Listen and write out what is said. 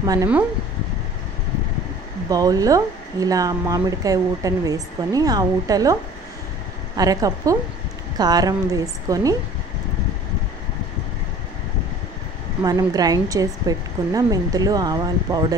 మనము బౌల్లో ఇలా మామిడికాయ ఊటను వేసుకొని ఆ ఊటలో అరకప్పు కారం వేసుకొని మనం గ్రైండ్ చేసి పెట్టుకున్న మెంతులు ఆవాల పౌడర్.